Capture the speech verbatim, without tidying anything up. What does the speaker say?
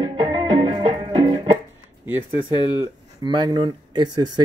Y este es el Magnum S seis.